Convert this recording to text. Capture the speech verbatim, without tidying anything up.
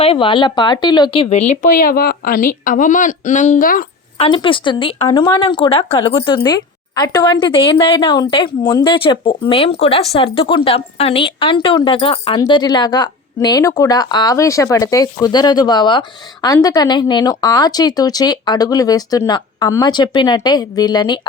వాళ్ళ పార్టీలోకి వెళ్ళిపోయావా అని అవమానంగా అనిపిస్తుంది, అనుమానం కూడా కలుగుతుంది. అటువంటిది ఏదైనా ఉంటే ముందే చెప్పు, మేం కూడా సర్దుకుంటాం అని అంటూ ఉండగా, అందరిలాగా నేను కూడా ఆవేశపడితే కుదరదు బావా, అందుకనే నేను ఆచితూచి అడుగులు వేస్తున్నా. అమ్మ చెప్పినట్టే వీళ్ళని.